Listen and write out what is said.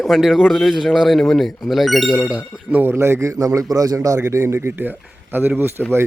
വണ്ടിയുടെ കൂടുതൽ വിശേഷങ്ങൾ അറിയുന്നതിന് മുന്നേ ഒന്ന് ലൈക്ക് അടിച്ചോളൂട്ടാ. 100 ലൈക്ക് നമ്മൾ ഇപ്രാവശ്യം ടാർഗറ്റ് ചെയ്യുന്നുണ്ട്. കിട്ടിയ അതൊരു ബൂസ്റ്റപ്പായി.